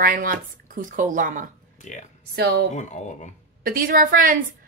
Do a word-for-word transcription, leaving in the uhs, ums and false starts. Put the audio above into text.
Brian wants Kuzco llama. Yeah. So I want all of them. But these are our friends.